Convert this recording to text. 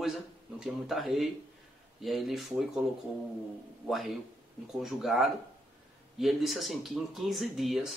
Não tinha muito arreio. E aí ele foi e colocou o arreio um conjugado. E ele disse assim que em 15 dias.